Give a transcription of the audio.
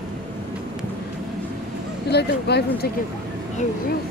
You like the guy from Taken.